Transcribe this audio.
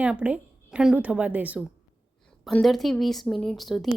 આપણે ઠંડુ થવા દેશું. 15થી 20 મિનિટ સુધી.